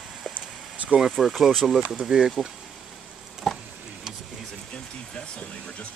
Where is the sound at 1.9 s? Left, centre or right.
Centre.